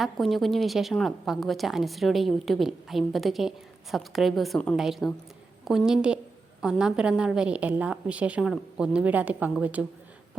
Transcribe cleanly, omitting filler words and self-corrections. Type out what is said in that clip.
കുഞ്ഞു കുഞ്ഞു വിശേഷങ്ങളും പങ്കുവച്ച അനുശ്രീയുടെ യൂട്യൂബിൽ 50K സബ്സ്ക്രൈബേഴ്സും ഉണ്ടായിരുന്നു. കുഞ്ഞിന്റെ ഒന്നാം പിറന്നാൾ വരെ എല്ലാ വിശേഷങ്ങളും ഒന്നുവിടാതെ പങ്കുവച്ചു.